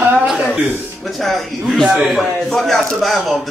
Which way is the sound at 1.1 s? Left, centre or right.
Centre.